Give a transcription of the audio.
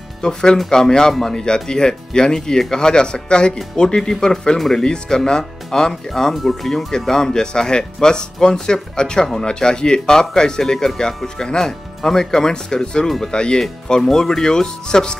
तो फिल्म कामयाब मानी जाती है। यानी कि ये कहा जा सकता है कि OTT पर फिल्म रिलीज करना आम के आम गुठलियों के दाम जैसा है, बस कॉन्सेप्ट अच्छा होना चाहिए। आपका इसे लेकर क्या कुछ कहना है, हमें कमेंट्स कर जरूर बताइए। For more videos subscribe.